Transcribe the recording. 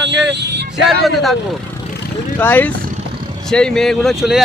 সঙ্গে শেয়ার করতে থাকবো। গাইস, সেই মেয়েগুলো চলে।